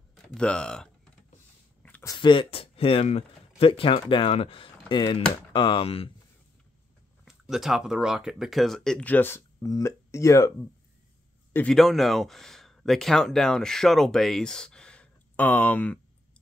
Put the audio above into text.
The fit countdown in the top of the rocket, because it just, yeah, if you don't know, the countdown shuttle base.